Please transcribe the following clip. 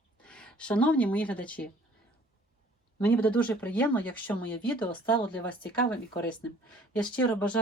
Шановні мої глядачі, мені буде дуже приємно, якщо моє відео стало для вас цікавим і корисним. Я щиро бажаю.